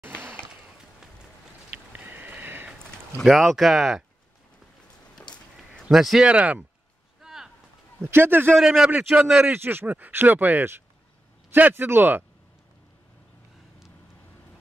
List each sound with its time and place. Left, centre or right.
1.9 s a sound: right
3.2 s speech: centre
5.3 s a sound: centre
5.9 s speech: centre
6.2 s a man's voice: centre
7.2 s a sound: centre
8.0 s speech: right
8.5 s speech: centre
8.8 s a man's voice: centre
9.4 s speech: right